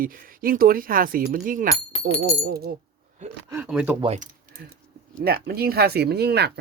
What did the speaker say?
ยิ่งตัวที่ทาสีมันยิ่งหนัก โอ้โอ้โอ้โอ้ เอาไม่ตกบ่อย เนี่ยมันยิ่งทาสีมันยิ่งหนัก